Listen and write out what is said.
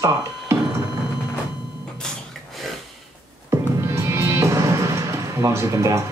Stop. How long's he been down?